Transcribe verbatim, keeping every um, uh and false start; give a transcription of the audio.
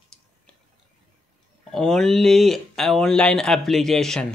Only online application.